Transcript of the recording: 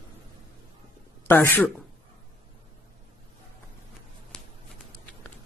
但是。